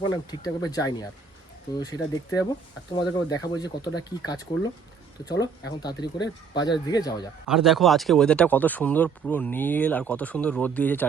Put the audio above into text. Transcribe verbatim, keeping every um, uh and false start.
আমি ঠিকঠাকভাবে যাইনি আর, তো সেটা দেখতে যাবো আর তোমাদেরকে দেখাবো যে কতটা কি কাজ করলো। তো চলো এখন তাড়াতাড়ি করে বাজারের দিকে যাওয়া যাক। আর দেখো আজকে ওয়েদারটা কত সুন্দর, পুরো নীল আর কত সুন্দর রোদ দিয়েছে।